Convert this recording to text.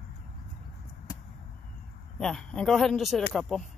Yeah, and go ahead and just hit a couple.